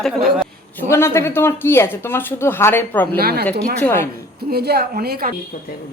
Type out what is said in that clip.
Sugar না থাকলে তোমার কি আছে? তোমার শুধু হাড়ের প্রবলেম হচ্ছে, আর কিচ্ছু হয়নি। তুমি যে অনেক আগে।